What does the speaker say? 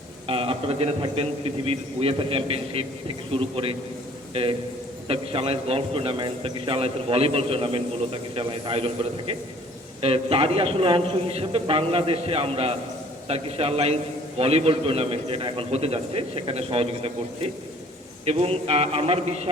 আপনারা জেনে থাকবেন, পৃথিবীর উয়েফা চ্যাম্পিয়নশিপ থেকে শুরু করে Turkish airlines golf tournament, Turkish এয়ারলাইন্সের volleyball টুর্নামেন্টগুলো Turkish airlines আয়োজন করে থাকে। তারই আসলে অংশ হিসেবে বাংলাদেশে আমরা Turkish airlines volleyball tournament যেটা এখন হতে যাচ্ছে, সেখানে সহযোগিতা করছি এবং আমার বিশ্বাস।